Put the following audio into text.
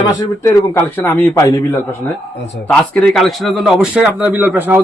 মাসের ভিতরে এরকম কালেকশন আমি পাইনি বিলাল ফ্যাশনে। তো আজকের এই কালেকশনের জন্য অবশ্যই আপনারা বিলাল ফ্যাশন হাউস।